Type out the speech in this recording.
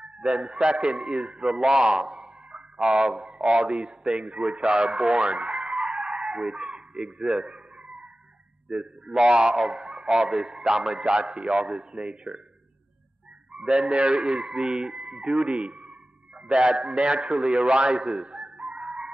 Then second is the law of all these things which are born, which exist. This law of all this Dhammajati, all this nature. Then there is the duty that naturally arises.